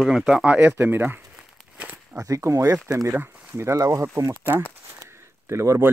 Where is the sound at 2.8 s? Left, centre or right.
Right.